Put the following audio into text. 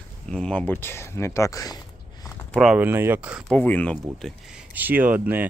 Ну, мабуть, не так правильно, як повинно бути. Ще одне.